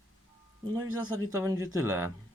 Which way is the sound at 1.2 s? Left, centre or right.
Centre.